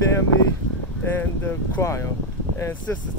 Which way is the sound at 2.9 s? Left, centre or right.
Left.